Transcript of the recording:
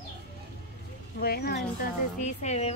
Bueno, entonces sí se ve.